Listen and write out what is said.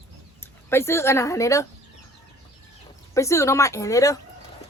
ไปซื้ออันนั้นให้เด้อ ไปซื้อหน่อไม้ให้เด้อ